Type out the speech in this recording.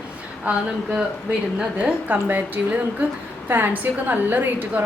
നമുക്ക് വരുന്നത്. കമ്പാരിറ്റീവ്ലി നമുക്ക് ഫാൻസിയൊക്കെ നല്ല റേറ്റ് കുറവാണ്.